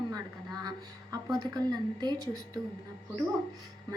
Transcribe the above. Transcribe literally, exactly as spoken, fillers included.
ఉన్నాడు కదా. ఆ పొదకళ్ళంతే చూస్తూ ఉన్నప్పుడు.